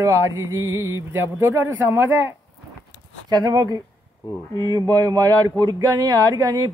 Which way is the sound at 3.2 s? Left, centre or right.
Right.